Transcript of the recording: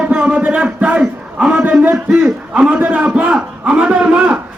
আমাদের একটাই, আমাদের নেত্রী, আমাদের আপা, আমাদের মা।